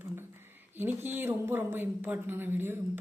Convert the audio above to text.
பண்ணுறேன். இன்றைக்கி ரொம்ப ரொம்ப இம்பார்ட்டண்டான வீடியோ.